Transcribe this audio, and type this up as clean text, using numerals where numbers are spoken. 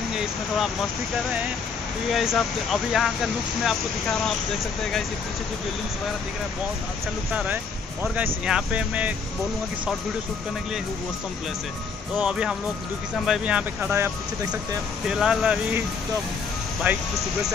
इसमें थोड़ा मस्ती कर रहे हैं। तो गाइस आप अभी यहाँ का लुक्स मैं आपको दिखा रहा हूँ, आप देख सकते हैं गाइस ये पीछे जो बिल्डिंग्स वगैरह दिख रहा है, बहुत अच्छा लुक आ रहा है। और गाइस यहाँ पे मैं बोलूँगा कि short video shoot करने के लिए औसम प्लेस है। तो अभी हम लोग दुखीश्याम भाई भी यहाँ पे खड़ा है, आप पीछे देख सकते हैं। फिलहाल अभी तो भाई सुबह से।